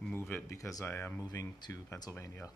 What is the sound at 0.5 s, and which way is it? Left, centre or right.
Speech, left.